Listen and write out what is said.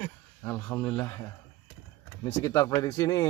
Alhamdulillah ya. Ini sekitar prediksi ini.